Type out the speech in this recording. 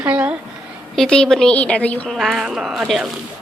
จริงๆวันนี้อีกอาจจะอยู่ข้างล่างเนาะเดี๋ยว